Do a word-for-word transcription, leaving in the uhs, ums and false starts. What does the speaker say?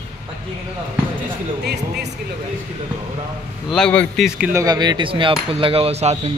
पच्चीस किलो का। तीस किलो। तीस तीस किलो का। तीस किलो तो हो रहा। लगभग तीस किलो का वेट इसमें आपको लगा हुआ साथ में।